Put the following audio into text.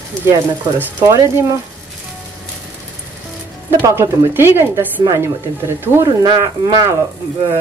Jednako rasporedimo. Da poklopimo tiganj, da smanjimo temperaturu na malo.